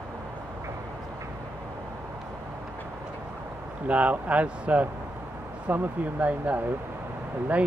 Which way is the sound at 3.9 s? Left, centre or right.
Right.